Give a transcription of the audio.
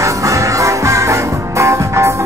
(no speech)